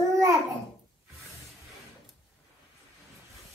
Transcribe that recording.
11.